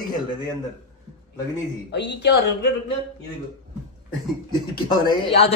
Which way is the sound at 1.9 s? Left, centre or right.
Left.